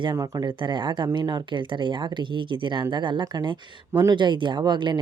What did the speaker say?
ಬೇಜಾರು ಮಾಡ್ಕೊಂಡಿರ್ತಾರೆ. ಆಗ ಮೀನಾ ಅವ್ರು ಕೇಳ್ತಾರೆ, ಯಾಕ್ರಿ ಹೀಗಿದ್ದೀರಾ ಅಂದಾಗ, ಅಲ್ಲ ಕಣೆ ಮನುಜ ಇದು ಯಾವಾಗಲೇ.